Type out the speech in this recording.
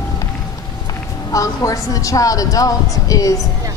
On course in the child adult is